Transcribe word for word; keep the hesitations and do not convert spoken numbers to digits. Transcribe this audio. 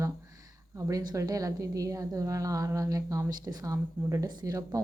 அப்படின்னு சொல்லிட்டு எல்லாத்தையும் தீபாராதனை ஆராதனை காமிச்சிட்டு சாமி கும்பிட்டுட்டு சிறப்பாக.